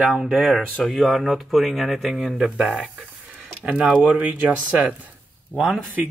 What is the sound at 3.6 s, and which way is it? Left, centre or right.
Speech, right.